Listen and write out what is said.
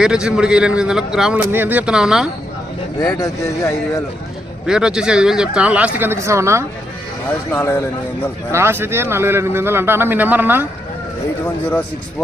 Rate వచ్చేసి 3 కేజీలు 800 గ్రాములు ఉంది. ఎంత చెప్తున్నావు అన్నా? రేట్ వచ్చేసి 5,000. రేట్ వచ్చేసి 5,000 చెప్తాను. లాస్ట్కి ఎంతకి ఇస్తావన్నా? లాస్ట్ 4,800. లాస్ట్ అయితే 4,800 అంట. అన్న, మీ నెంబర్ అన్నా? 81064.